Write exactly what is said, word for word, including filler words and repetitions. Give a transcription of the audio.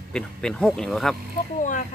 เป็นเป็นหกอย่างเหรอครับ พวกงัว